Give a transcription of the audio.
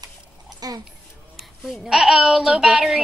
Wait, no. Uh-oh, low battery.